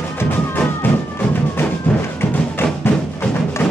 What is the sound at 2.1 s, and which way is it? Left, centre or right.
Music, left.